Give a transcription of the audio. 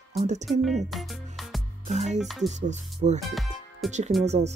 Under 10 minutes. Guys, this was worth it. The chicken was also